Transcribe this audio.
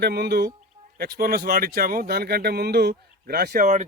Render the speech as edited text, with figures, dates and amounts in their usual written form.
ముందు ఎక్స్పోనస్ వాడిచ్చాము, దానికంటే ముందు గ్రాసియా.